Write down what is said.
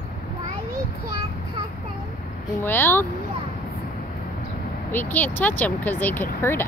Why we can't touch them? Well, we can't touch them because they could hurt us.